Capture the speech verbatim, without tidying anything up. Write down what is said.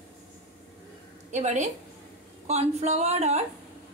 এবারে কর্নফ্লাওয়ার আর।